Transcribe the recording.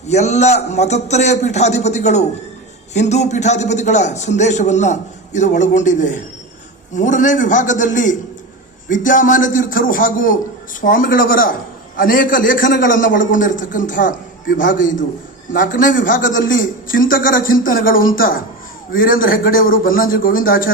ಎಲ್ಲ ಮತತ್ರಯ ಪೀಠಾಧಿಪತಿಗಳು, ಹಿಂದೂ ಪೀಠಾಧಿಪತಿಗಳ ಸಂದೇಶವನ್ನು ಇದು ಒಳಗೊಂಡಿದೆ. ಮೂರನೇ ವಿಭಾಗದಲ್ಲಿ ವಿದ್ಯಾಮಾನ್ಯ ತೀರ್ಥರು ಹಾಗೂ ಸ್ವಾಮಿಗಳವರ ಅನೇಕ ಲೇಖನಗಳನ್ನು ಒಳಗೊಂಡಿರತಕ್ಕಂತಹ ವಿಭಾಗ ಇದು. ನಾಲ್ಕನೇ ವಿಭಾಗದಲ್ಲಿ ಚಿಂತಕರ ಚಿಂತನೆಗಳು ಅಂತ ವೀರೇಂದ್ರ ಹೆಗ್ಗಡೆಯವರು, ಬನ್ನಂಜೆ ಗೋವಿಂದಾಚಾರ್ಯ.